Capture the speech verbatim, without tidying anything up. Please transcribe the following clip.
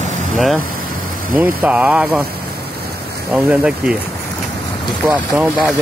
Né? Muita água. Estamos vendo aqui. Situação da